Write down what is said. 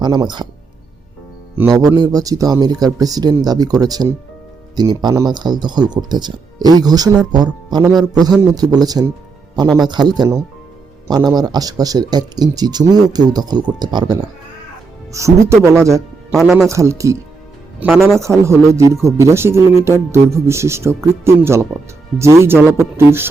Panama খাল। নবনির্বাচিত আমেরিকার প্রেসিডেন্ট দাবি করেছেন তিনি পানামা খাল দখল করতে চান। এই ঘোষণার পর পানামার প্রধানমন্ত্রী বলেছেন, পানামা খাল কেন, পানামার আশেপাশের 1 ইঞ্চি জমিও কেউ দখল করতে পারবে না। শুরুতে বলা যাক পানামা খাল কি। পানামা খাল হলো দীর্ঘ 82 কিলোমিটার দৈর্ঘ্য বিশিষ্ট কৃত্রিম জলপথ, যেই জলপথটির